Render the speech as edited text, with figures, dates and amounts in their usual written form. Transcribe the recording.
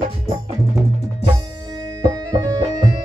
(no speech)